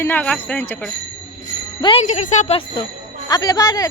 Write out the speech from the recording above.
नाग असतो ह्यांच्याकडं. भय, यांच्याकडे साप असतो आपल्या बाजारात.